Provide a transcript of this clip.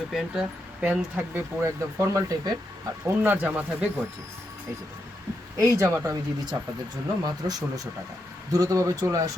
Pant থাকবে পুরো একদম ফর্মাল টাইপের, আর ওড়নার জামা থাকবে গর্জিয়াস। এই যে দেখুন, এই জামাটা আমি দিয়ে দিচ্ছি আপনাদের জন্য মাত্র 1600 টাকা। দ্রুতভাবে চলে আসুন।